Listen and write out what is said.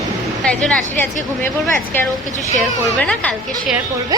তাই জন্য আশিরি আজকে ঘুমিয়ে পড়বে, আজকে আর ও কিছু শেয়ার করবে না, কালকে শেয়ার করবে।